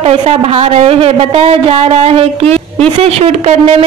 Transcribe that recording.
पैसा बहा रहे हैं। बताया जा रहा है कि इसे शूट करने में।